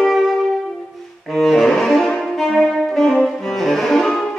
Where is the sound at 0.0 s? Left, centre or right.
Centre.